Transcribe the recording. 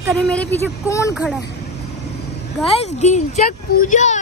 करे मेरे पीछे कौन खड़ा है गाइस? ढिंचैक पूजा।